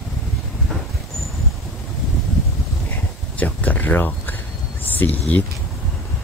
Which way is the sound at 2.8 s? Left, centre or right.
Left.